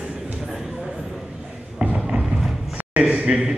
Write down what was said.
Ses, hvilket.